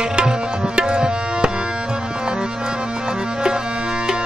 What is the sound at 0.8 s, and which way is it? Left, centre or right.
Tabla, right.